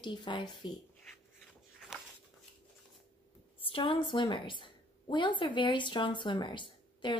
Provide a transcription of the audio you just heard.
55 feet. Strong swimmers. Whales are very strong swimmers. Their